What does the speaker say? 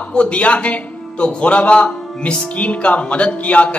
आपको दिया है तो गुरबा मिस्कीन का मदद किया।